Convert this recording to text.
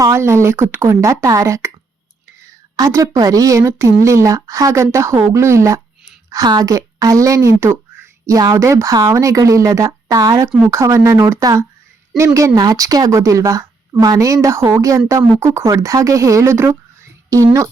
ಹಾಲ್ನಲ್ಲೇ ಕುತ್ಕೊಂಡ ತಾರಕ್. ಆದ್ರೆ ಪರಿ ಏನು ತಿನ್ಲಿಲ್ಲ, ಹಾಗಂತ ಹೋಗ್ಲೂ ಇಲ್ಲ. ಹಾಗೆ ಅಲ್ಲೇ ನಿಂತು ಯಾವುದೇ ಭಾವನೆಗಳಿಲ್ಲದ ತಾರಕ್ ಮುಖವನ್ನ ನೋಡ್ತಾ, ನಿಮ್ಗೆ ನಾಚಿಕೆ ಆಗೋದಿಲ್ವಾ? ಮನೆಯಿಂದ ಹೋಗಿ ಅಂತ ಮುಖಕ್ಕೆ ಹೊಡೆದ ಹಾಗೆ ಹೇಳಿದ್ರು ಇನ್ನು.